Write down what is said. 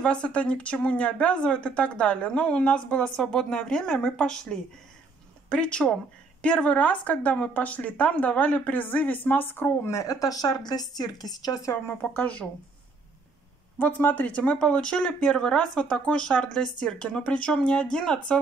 Вас это ни к чему не обязывает и так далее. Но у нас было свободное время, мы пошли. Причем первый раз, когда мы пошли, там давали призы весьма скромные. Это шар для стирки. Сейчас я вам его покажу. Вот смотрите, мы получили первый раз вот такой шар для стирки. Но причем не один, а целых.